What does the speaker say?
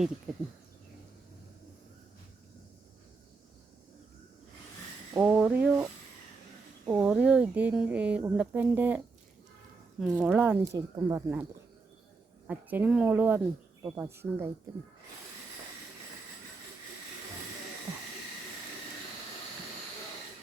ഇരിക്കുന്നു. ഓറിയോ ഇതിന്റെ ഉണ്ടപ്പന്റെ മോളാണ് ശരിക്കും പറഞ്ഞാൽ. അച്ഛനും മോളുമാണ് ഇപ്പോൾ ഭക്ഷണം കഴിക്കുന്നത്.